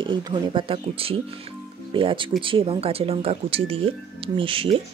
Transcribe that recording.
এই ধনেপাতা কুচি, পেঁয়াজ কুচি এবং কাঁচা লঙ্কা কুচি দিয়ে মিশিয়ে।